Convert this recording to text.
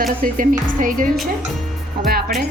સરસ રીતે મિક્સ થઈ ગયું છે. હવે આપણે